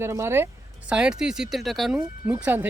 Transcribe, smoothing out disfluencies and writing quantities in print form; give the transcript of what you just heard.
અમારે 60થી 70%નું નુકસાન થઈ.